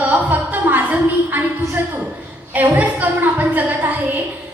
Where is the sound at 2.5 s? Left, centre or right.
Right.